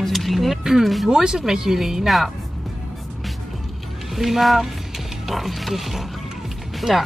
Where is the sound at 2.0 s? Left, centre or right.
Centre.